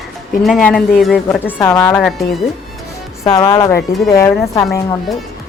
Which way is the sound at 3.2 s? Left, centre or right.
Centre.